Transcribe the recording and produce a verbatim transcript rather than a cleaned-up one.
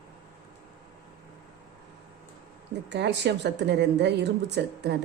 இந்த கால்சியம் சத்து நிறைந்த, இரும்பு சத்து.